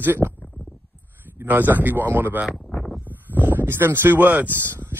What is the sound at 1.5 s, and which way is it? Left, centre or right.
Speech, right.